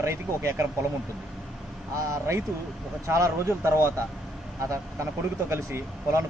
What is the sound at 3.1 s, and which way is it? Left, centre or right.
A man's voice, right.